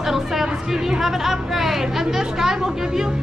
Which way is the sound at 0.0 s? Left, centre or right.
Centre.